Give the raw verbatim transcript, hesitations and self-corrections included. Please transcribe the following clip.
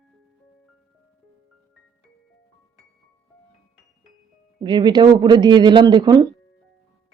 গ্রেভিটাও উপরে দিয়ে দিলাম দেখুন।